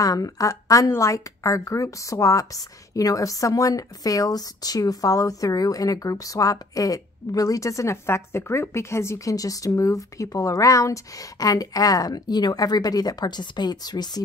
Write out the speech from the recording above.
Unlike our group swaps, you know, if someone fails to follow through in a group swap, it really doesn't affect the group because you can just move people around and, you know, everybody that participates receives